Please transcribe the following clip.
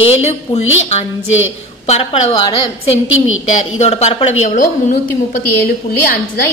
7.5 பரப்பளவான centimetre. இதோட பரப்பளவு எவ்வளோ? 337.5 தான்.